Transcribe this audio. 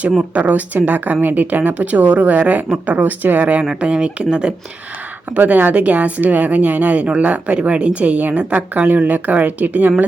മുട്ട റോസ്റ്റ് ഉണ്ടാക്കാൻ വേണ്ടിയിട്ടാണ്. അപ്പോൾ ചോറ് വേറെ മുട്ട റോസ്റ്റ് വേറെയാണ് കേട്ടോ ഞാൻ വെക്കുന്നത്. അപ്പോൾ അത് ഗ്യാസിൽ വേഗം ഞാൻ അതിനുള്ള പരിപാടിയും ചെയ്യുകയാണ്. തക്കാളി ഉള്ളിയൊക്കെ വഴറ്റിയിട്ട് നമ്മൾ